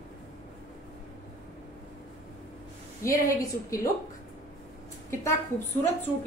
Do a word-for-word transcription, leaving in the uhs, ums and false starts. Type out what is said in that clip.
ये रहेगी सूट की लुक, कितना खूबसूरत सूट।